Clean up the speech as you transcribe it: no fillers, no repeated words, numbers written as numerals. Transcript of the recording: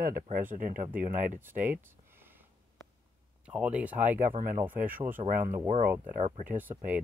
The President of the United States, all these high government officials around the world that are participating.